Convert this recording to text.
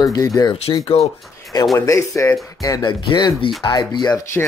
Sergey Derevyanchenko. And when they said, and again, the IBF champ.